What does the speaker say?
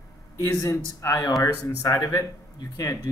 Isn't IRs inside of it. You can't do